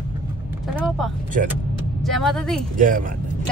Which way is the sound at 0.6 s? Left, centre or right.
Centre.